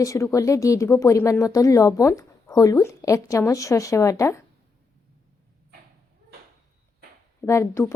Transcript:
শুরু করলে দিয়ে দিব পরিমাণ মতন লবণ, হলুদ, 1 চামচ সর্ষে বাটা। এবার দু